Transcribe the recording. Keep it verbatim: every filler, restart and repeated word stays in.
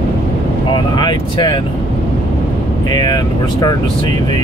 On I ten, and we're starting to see the